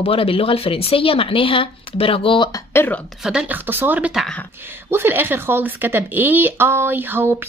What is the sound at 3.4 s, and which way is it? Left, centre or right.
A woman's voice, right.